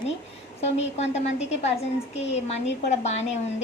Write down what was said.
So మీ కొంతమందికి పర్సన్స్కి money కూడా బాగానే ఉంది.